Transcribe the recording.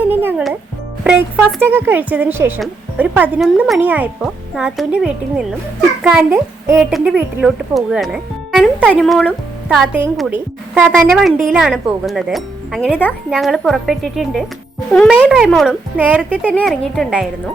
തന്നെ ഞങ്ങൾ ബ്രേക്ക്ഫാസ്റ്റ് ഒക്കെ കഴിച്ചതിന് ശേഷം ഒരു 11 മണിയായപ്പോൾ നാത്തൂന്റെ വീട്ടിൽ നിന്നും ഇക്കാന്റെ ഏട്ടന്റെ വീട്ടിലോട്ട് പോവുകയാണ്. ഞാനും തനുമോളും താത്തയും കൂടി താത്താന്റെ വണ്ടിയിലാണ് പോകുന്നത്. അങ്ങനെ ഇതാ ഞങ്ങൾ പുറപ്പെട്ടിട്ടുണ്ട്. ഉമ്മയും റൈമോളും നേരത്തെ തന്നെ ഇറങ്ങിയിട്ടുണ്ടായിരുന്നു.